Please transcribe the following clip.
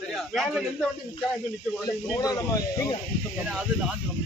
வேலை எந்த வண்டி நிக்கலாம், எந்த நிக்க கூடாது. ஏன்னா அது நான் சொல்ல.